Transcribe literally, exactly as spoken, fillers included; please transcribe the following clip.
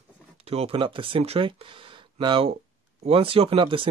to open up the SIM tray. Now once you open up the SIM